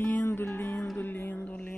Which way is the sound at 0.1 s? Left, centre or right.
Left.